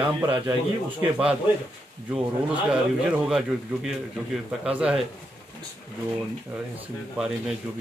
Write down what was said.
पर आ जाएगी। उसके बाद जो रोल्स का रिवीजन होगा, जो कि तकाजा है, जो इस बारे में जो भी।